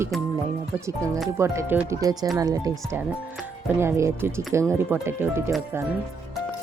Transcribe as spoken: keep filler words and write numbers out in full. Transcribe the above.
Chicken ഉണ്ടായിരുന്നു. അപ്പോൾ chicken കറി potato ഇട്ടിട്ട് വെച്ചാൽ നല്ല ടേസ്റ്റാണ്. അപ്പോൾ ഞാൻ വിചാരിച്ചു ചിക്കൻ കറി പൊട്ടറ്റോ ഇട്ടിട്ട് വെക്കാമെന്ന്.